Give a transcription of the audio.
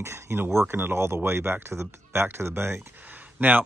You know, working it all the way back to the bank. Now,